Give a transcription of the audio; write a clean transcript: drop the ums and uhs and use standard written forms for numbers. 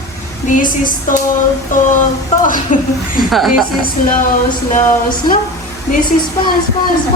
This is tall, tall, tall. This is slow, slow, slow. This is fast, fast,